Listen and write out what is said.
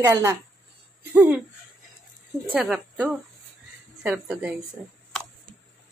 Tanggal na. Sarap to. Sarap to, guys.